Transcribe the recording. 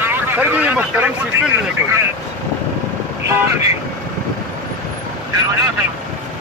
Sir जी, ये मोहतरम seat belt में।